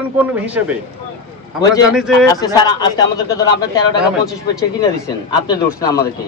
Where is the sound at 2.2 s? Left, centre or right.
Centre.